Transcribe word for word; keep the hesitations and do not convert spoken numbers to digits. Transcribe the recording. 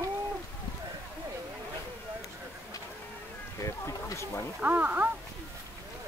Kayak tikus man. Oh, oh.